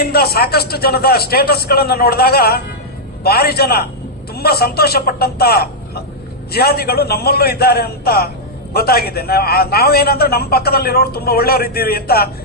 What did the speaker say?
ಸಾಕಷ್ಟು ಜನದ ಸ್ಟೇಟಸ್ ಗಳನ್ನು ನೋಡಿದಾಗ ಭಾರಿ ಜನ ತುಂಬಾ ಸಂತೋಷ ಪಟ್ಟಂತ ಜಿಹಾದಿಗಳು ನಮ್ಮಲ್ಲೂ ಇದ್ದಾರೆ ಅಂತ ಗೊತ್ತಾಗಿದೆ. ನಾವೇನಂದ್ರೆ ನಮ್ಮ ಪಕ್ಕದಲ್ಲಿರೋರು ತುಂಬಾ ಒಳ್ಳೆಯವರು ಇದ್ದೀರಿ ಅಂತ.